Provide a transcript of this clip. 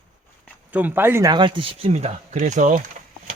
좀 빨리 나갈 듯 싶습니다. 그래서.